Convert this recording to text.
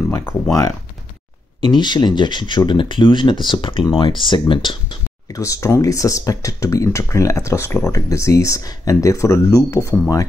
Microwire. Initial injection showed an occlusion at the supraclinoid segment. It was strongly suspected to be intracranial atherosclerotic disease, and therefore a loop of a